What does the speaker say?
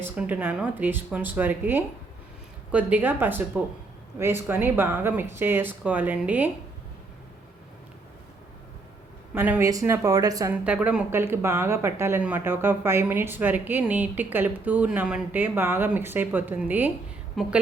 వేసుకుంటున్నాను 3 స్పూన్స్ వరకు. కొద్దిగా పసుపు వేసుకొని బాగా మిక్స్ చేసుకోవాలండి. మనం వేసిన పౌడర్స్ అంతా కూడా ముక్కలకి బాగా పట్టాలన్నమాట. ఒక 5 మినిట్స్ వరకు నీట్గా కలుపుతూ ఉన్నామంటే బాగా మిక్స్ అయిపోతుంది ముక్కలు.